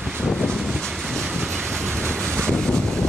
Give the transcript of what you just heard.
(no speech)